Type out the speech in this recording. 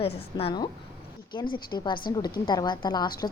వేసేస్తున్నాను. చికెన్ 60% ఉడికిన తర్వాత లాస్ట్లో.